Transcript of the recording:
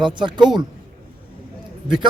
कौल विकास.